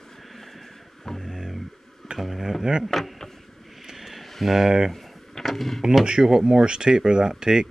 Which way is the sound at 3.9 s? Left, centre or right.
Centre.